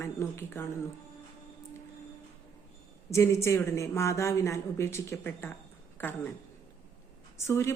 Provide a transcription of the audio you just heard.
നോക്കിക്കാണുന്നു. ജനിച്ചയുടനെ മാതാവിനാൽ ഉപേക്ഷിക്കപ്പെട്ട കർണൻ.